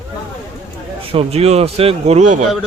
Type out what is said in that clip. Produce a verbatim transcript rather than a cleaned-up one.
সবজিও আছে, গরুও বয়।